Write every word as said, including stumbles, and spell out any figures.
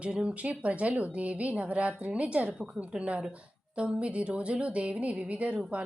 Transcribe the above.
నుంచి ప్రజలు దేవి నవరాత్రిని జరుపుకుంటున్నారు. తొమ్మిది రోజులు దేవిని వివిధ రూపాలు.